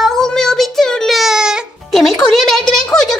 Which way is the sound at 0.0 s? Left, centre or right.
Centre.